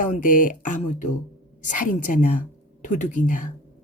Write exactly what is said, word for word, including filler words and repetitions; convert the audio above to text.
가운데 아무도 살인자나 도둑이나.